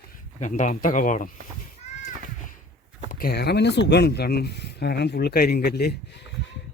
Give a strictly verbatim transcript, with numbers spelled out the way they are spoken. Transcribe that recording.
രണ്ടാമത്തെ കവാടം. കയറാൻ പിന്നെ സുഖമാണ്, കാരണം കാരണം ഫുള്ള് കരിങ്കല്ല്.